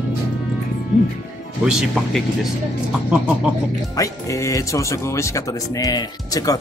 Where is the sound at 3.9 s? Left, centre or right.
Centre.